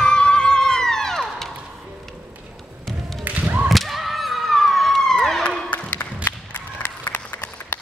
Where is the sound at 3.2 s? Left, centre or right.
Right.